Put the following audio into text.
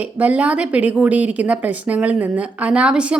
വല്ലാതെ പിടികൂടിയിരിക്കുന്ന പ്രശ്നങ്ങളിൽ നിന്ന് അനാവശ്യ.